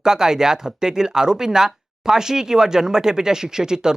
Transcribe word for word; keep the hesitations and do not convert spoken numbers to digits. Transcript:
कायद्यात हत्येतील आरोपींना फाशी किंवा जन्मठेपेच्या शिक्षेची तरतूद.